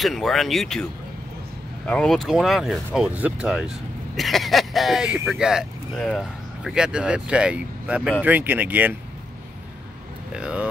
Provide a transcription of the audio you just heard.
We're on YouTube. I don't know what's going on here. Oh, the zip ties. You forgot. Yeah. Forgot the zip tie. I've been drinking again.